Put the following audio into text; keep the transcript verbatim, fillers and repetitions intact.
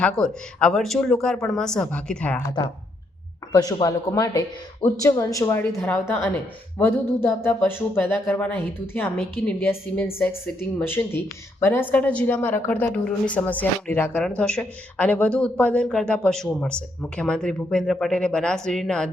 ઠાકોર આ વર્ચ્યુઅલ લોકાર્પણમાં સહભાગી થયા હતા. પશુપાલકો માટે ઉચ્ચ વંશવાળી ધરાવતા અને વધુ દૂધ આપતા પશુઓ પેદા કરવાના હેતુથી આ Make in India semen sex setting મશીનથી Banaskantha જિલ્લામાં રખડતા ઢોરોની સમસ્યાનું નિરાકરણ થશે અને વધુ ઉત્પાદન કરતા પશુઓ મળશે. મુખ્યમંત્રી ભૂપેન્દ્ર પટેલે બનાસ ડેરીના.